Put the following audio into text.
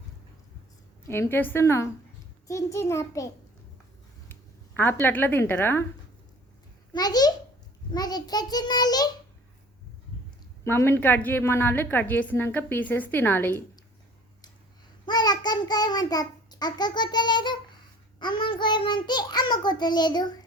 ఏం చేస్తున్నావు? చిన్న చిన్న ఆపిల్. ఆపిల్ అట్లా తింటారా? మరి ఎట్లా తినాలి? మమ్మీని కట్ చేయమనాలి, కట్ చేసినాక పీసెస్ తినాలి. మరి అక్కని కోయమంటే అక్క కొట్టలేదు, అమ్మని కోయమంటే అమ్మ కొట్టలేదు.